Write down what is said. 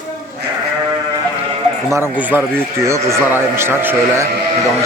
Bunların kuzuları büyük diyor. Kuzular ayırmışlar şöyle. Bir de onun